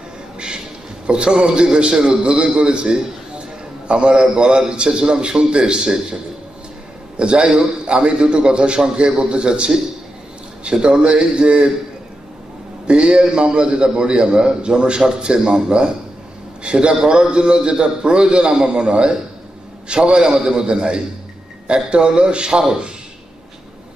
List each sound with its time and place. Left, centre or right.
1.0 s a man's voice: right
7.2 s a man's voice: right
12.8 s a man's voice: right